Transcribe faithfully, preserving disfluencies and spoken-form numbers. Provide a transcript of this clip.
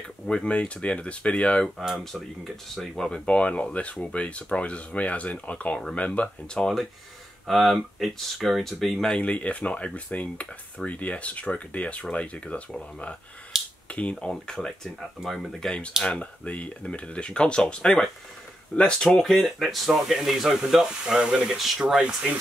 With me to the end of this video, um, so that you can get to see what I've been buying. A lot of this will be surprises for me, as in I can't remember entirely. Um, it's going to be mainly, if not everything, three D S stroke D S related, because that's what I'm uh, keen on collecting at the moment, the games and the limited edition consoles. Anyway, less talking, let's start getting these opened up. Uh, we're gonna get straight into